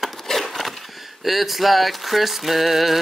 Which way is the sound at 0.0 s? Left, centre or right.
Centre.